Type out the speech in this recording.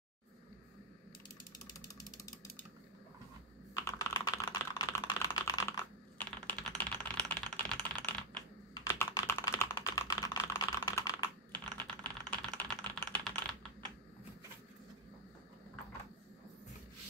(no speech)